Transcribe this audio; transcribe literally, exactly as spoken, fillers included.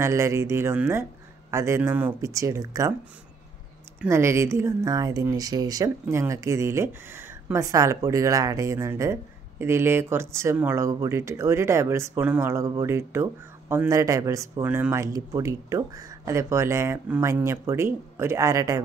നല്ല രീതിയിലൊന്ന് അതൊന്ന് മൂപ്പിച്ചെടുക്കാം. നല്ല രീതിയിലൊന്ന് ആയതിന് ശേഷം ഞങ്ങൾക്കിതിൽ മസാലപ്പൊടികൾ ആഡ് ചെയ്യുന്നുണ്ട്. ഇതിൽ കുറച്ച് മുളക് പൊടി ഇട്ട് ഒരു ടേബിൾ സ്പൂണ് മുളക് പൊടി ഇട്ടു, ഒന്നര ടേബിൾ സ്പൂണ് മല്ലിപ്പൊടി ഇട്ടു, അതേപോലെ മഞ്ഞൾപ്പൊടി ഒരു അര ടേബിൾ.